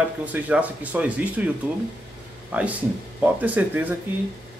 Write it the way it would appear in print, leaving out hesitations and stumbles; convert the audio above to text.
Porque vocês acham que só existe o YouTube, aí sim, pode ter certeza que